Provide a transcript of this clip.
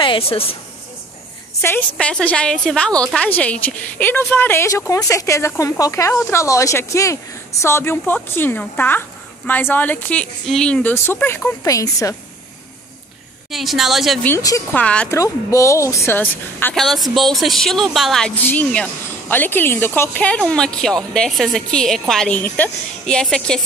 Peças. 6 peças já é esse valor, tá, gente? E no varejo, com certeza, como qualquer outra loja aqui, sobe um pouquinho, tá? Mas olha que lindo, super compensa. Gente, na loja 24, bolsas, aquelas bolsas estilo baladinha. Olha que lindo, qualquer uma aqui, ó, dessas aqui é 40 e essa aqui é